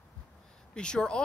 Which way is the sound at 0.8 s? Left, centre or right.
Centre.